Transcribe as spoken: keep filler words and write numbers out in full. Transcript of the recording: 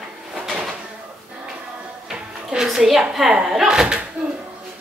Kan du säga päron?